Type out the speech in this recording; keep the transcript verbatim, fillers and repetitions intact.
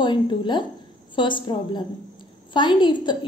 Point டூவில் first problem, find if the.